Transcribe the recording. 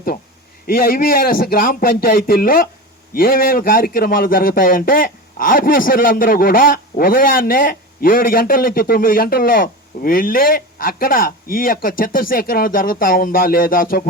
ఈ ఐవీఆర్ఎస్ గ్రామ పంచాయతీల్లో ఏమేమి కార్యక్రమాలు జరుగుతాయంటే ఆఫీసర్లందరూ కూడా ఉదయాన్నే 7 గంటల నుంచి 9 గంటల్లో వెళ్ళి అక్కడ ఈ యొక్క చెత్త సేకరణ జరుగుతూ ఉందా లేదా,